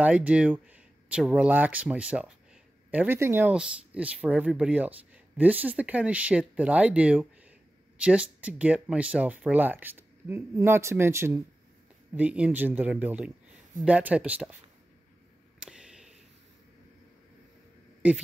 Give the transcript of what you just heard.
I do to relax myself. Everything else is for everybody else. This is the kind of shit that I do just to get myself relaxed. Not to mention the engine that I'm building, that type of stuff. If